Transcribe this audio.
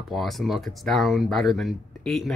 Loss. And look, it's down better than 8.5.